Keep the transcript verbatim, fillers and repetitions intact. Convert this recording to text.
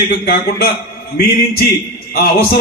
కాకుండా మీ నుంచి ఆ అవసరం.